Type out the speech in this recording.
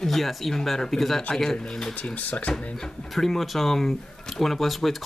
Yes, even better, because I get name. The team sucks at names. Pretty much when a Blaster Blade's